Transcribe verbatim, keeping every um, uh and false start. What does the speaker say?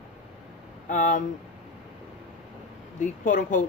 Um, the quote-unquote